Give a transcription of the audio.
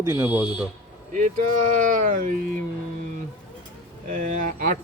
দিনের বয়স এটা? এটা 8।